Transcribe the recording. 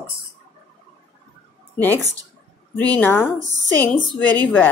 Next, Reena sings very well.